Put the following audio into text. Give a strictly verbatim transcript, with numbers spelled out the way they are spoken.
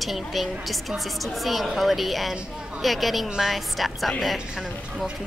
Thing, just consistency and quality, and yeah, getting my stats up there kind of more.